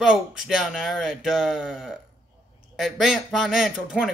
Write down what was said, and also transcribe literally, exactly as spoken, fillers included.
Folks down there at uh, Advanced Financial twenty.